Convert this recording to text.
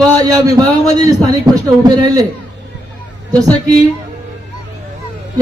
या विभागामध्ये जे स्थानिक प्रश्न उभे राहिले, जसं की.